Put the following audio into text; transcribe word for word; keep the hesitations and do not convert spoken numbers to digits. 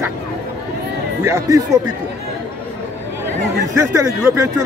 We are peaceful people. We resisted the European trade.